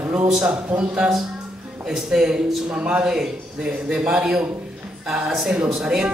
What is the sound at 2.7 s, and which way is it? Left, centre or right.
Speech, right.